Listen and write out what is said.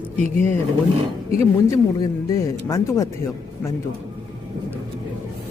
이게 뭔지 모르겠는데 만두 같아요. 만두.